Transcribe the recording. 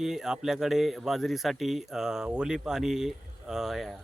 आपल्याकडे बाजरीसाठी ओलिप आणि